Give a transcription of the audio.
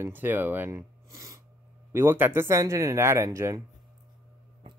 too, and we looked at this engine and that engine.